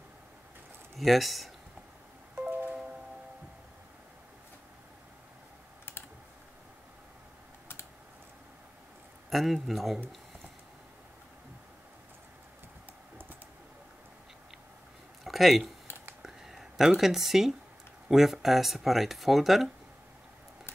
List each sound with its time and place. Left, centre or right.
0.9 s speech: centre
2.4 s music: right
9.3 s speech: centre
15.2 s speech: centre
16.2 s a sound: centre
18.0 s speech: centre